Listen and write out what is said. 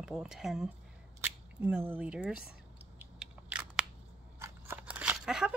10 milliliters. I have